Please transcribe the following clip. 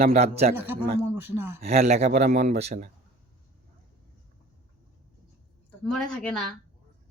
নাম রাজ্জাক। লেখাপড়া মন বসে না। হ্যাঁ, লেখাপড়া মন বসে না। মনে থাকে না।